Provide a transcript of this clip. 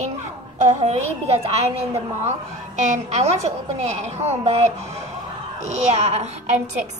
In a hurry because I'm in the mall and I want to open it at home, but yeah, I'm too